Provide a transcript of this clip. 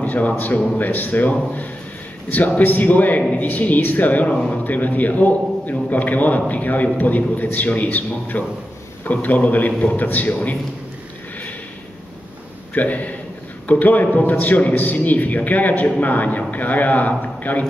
Disavanzo con l'estero. Insomma, questi governi di sinistra avevano un'alternativa, o in un qualche modo applicare un po' di protezionismo, cioè controllo delle importazioni, cioè controllo delle importazioni che significa, cara Germania o cari